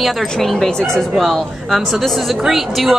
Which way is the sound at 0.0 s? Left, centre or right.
Centre.